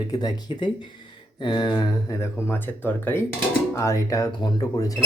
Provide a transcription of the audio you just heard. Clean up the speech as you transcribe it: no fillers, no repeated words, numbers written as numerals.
দেখিয়ে দেই। দেখো মাছের তরকারি, আর এটা ঘন্ট করেছিলাম।